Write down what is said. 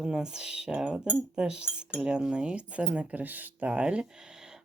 У нас ще один, теж скляний, це не кришталь.